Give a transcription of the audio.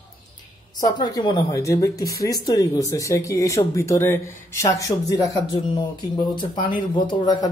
so আপনার কি মনে হয় যে ব্যক্তি ফ্রিজ তৈরি করছে সে কি এসব ভিতরে শাকসবজি রাখার জন্য কিংবা হচ্ছে পানির বোতল রাখার